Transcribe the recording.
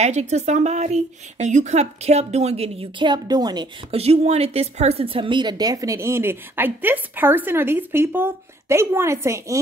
Magic to somebody and you kept doing it and you kept doing it because you wanted this person to meet a definite ending. Like this person or these people, they wanted to